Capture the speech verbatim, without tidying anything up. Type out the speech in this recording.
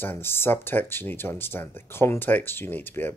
The subtext, you need to understand the context, you need to be able